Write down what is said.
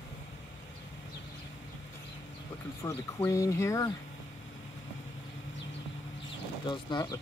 Looking for the queen here. She does not